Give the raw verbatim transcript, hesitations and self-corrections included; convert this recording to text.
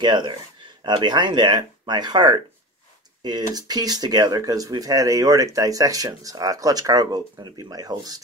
Together. Uh, behind that, my heart is pieced together because we've had aortic dissections. Uh, Clutch Cargo is going to be my host.